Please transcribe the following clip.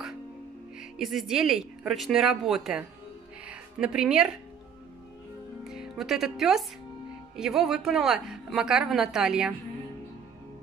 Из изделий ручной работы. Например, вот этот пес, его выполнила Макарова Наталья.